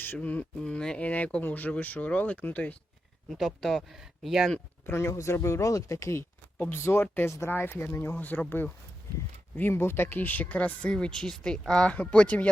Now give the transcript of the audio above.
На якому вже вийшов ролик. Ну, то есть, ну, тобто я про нього зробив ролик такий, обзор, тест-драйв я на нього зробив. Він був такий ще красивий, чистий, а потім я.